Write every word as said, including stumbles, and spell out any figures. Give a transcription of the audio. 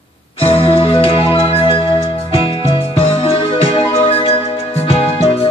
(no speech)